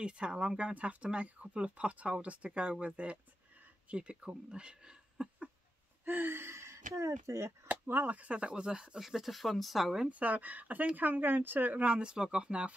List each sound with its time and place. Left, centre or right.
0.0 s speech: right
6.0 s gasp: right
7.6 s chop: right
8.1 s speech: right
9.0 s speech: centre
10.0 s speech: right
11.8 s speech: right